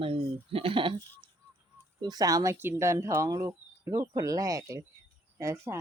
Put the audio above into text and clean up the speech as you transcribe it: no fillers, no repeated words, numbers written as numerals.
มือ ลูกสาวมากินตอนท้องลูกลูกคนแรกเลย แต่